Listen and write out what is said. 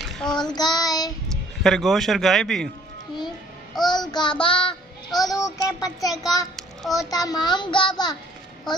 और गाय। खरगोश और गाय भी। और गाबा और वो के पत्ते का और तमाम गाबा। और।